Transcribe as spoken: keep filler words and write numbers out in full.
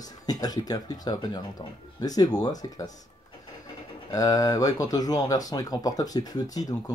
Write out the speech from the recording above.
J'ai qu'un flip, ça va pas durer longtemps. Mais c'est beau, hein, c'est classe. Euh, ouais, quand on joue en version écran portable, c'est petit, donc.